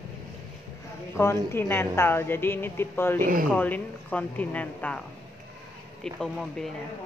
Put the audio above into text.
Continental. Jadi ini tipe Lincoln Continental. Tipe mobilnya.